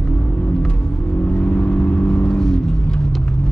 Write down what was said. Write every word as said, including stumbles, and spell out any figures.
(no speech)